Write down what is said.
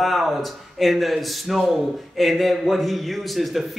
Clouds and the snow, and then what he uses, the